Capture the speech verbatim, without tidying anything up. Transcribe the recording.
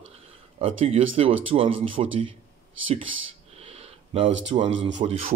I think yesterday was two hundred forty-six. Now it's two hundred forty-four.